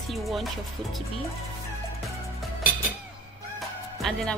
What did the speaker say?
You want your food to be. And then I'm